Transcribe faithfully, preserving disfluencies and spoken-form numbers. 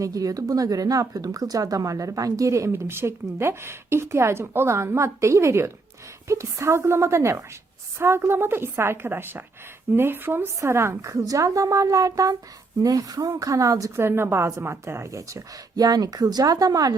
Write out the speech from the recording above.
Giriyordu. Buna göre ne yapıyordum? Kılcal damarları ben geri emilim şeklinde ihtiyacım olan maddeyi veriyordum. Peki salgılamada ne var? Salgılamada ise arkadaşlar nefronu saran kılcal damarlardan nefron kanalcıklarına bazı maddeler geçiyor. Yani kılcal damarlar